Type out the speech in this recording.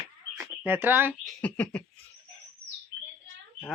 Netrang.